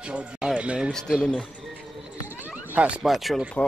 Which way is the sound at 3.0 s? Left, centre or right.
Centre.